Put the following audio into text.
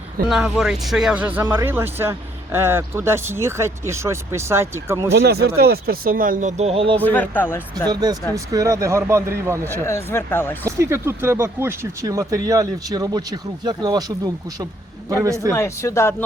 Вона говорить, що я вже заморилася кудись їхати і щось писати, і комусь щось Вона зверталась персонально до голови Зверталась, да, Підгородненської міської ради Горба Андрія Івановича. Зверталась. Скільки тут треба коштів, чи матеріалів, чи робочих рук, як на вашу думку, щоб Я не привести? знаю, сюди одно.